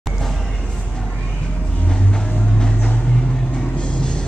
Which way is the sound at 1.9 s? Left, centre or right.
Centre.